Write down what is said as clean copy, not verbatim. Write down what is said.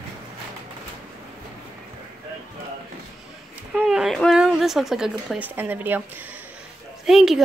Alright, well, this looks like a good place to end the video. Thank you guys.